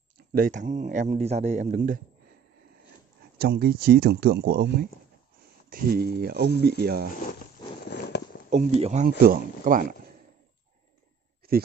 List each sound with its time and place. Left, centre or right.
0.3 s speech: right
3.3 s speech: right
7.9 s walk: left
8.5 s speech: right
11.4 s a sound: right